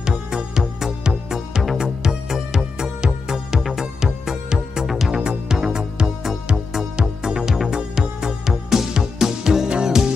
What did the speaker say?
(no speech)